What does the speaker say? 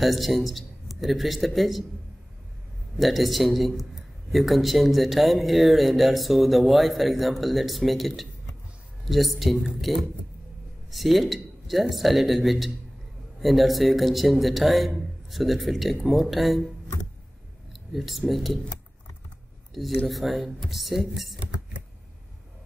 Has changed. Refresh the page, that is changing. You can change the time here and also the y. For example, let's make it just 10. Okay, see it, just a little bit. And also you can change the time, so that will take more time. Let's make it 0.6.